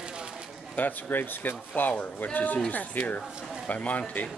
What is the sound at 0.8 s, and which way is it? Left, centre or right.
A man's voice, left.